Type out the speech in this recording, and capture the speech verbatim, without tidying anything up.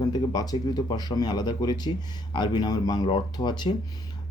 থেকে বাছাইকৃত পাঁচশো আমি আলাদা করেছি। আরবি নামের বাংলা অর্থ আছে।